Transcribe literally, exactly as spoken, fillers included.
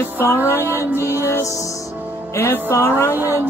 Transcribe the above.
F R I N D S, F R I N.